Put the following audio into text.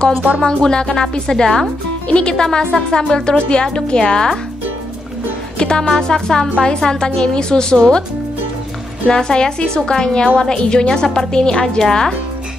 Kompor menggunakan api sedang. Ini kita masak sambil terus diaduk ya. Kita masak sampai santannya ini susut. Nah, saya sih sukanya warna hijaunya seperti ini aja.